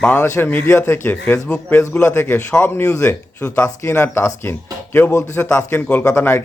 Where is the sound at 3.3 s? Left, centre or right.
Left.